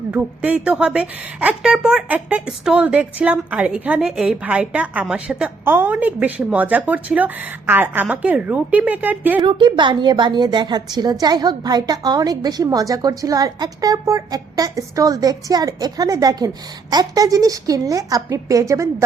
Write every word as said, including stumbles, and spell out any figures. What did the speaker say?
ঢুকতেই তো হবে। একটার পর একটা স্টল দেখছিলাম, আর এখানে এই ভাইটা আমার সাথে অনেক বেশি মজা করছিল আর আমাকে রুটি মেকার দিয়ে রুটি বানিয়ে বানিয়ে দেখাচ্ছিল। যাই হোক, ভাইটা অনেক বেশি মজা করছিল। আর একটার পর একটা স্টল দেখছি। আর এখানে দেখেন, একটা জিনিস কিনলে আপনি পেয়ে যাবেন।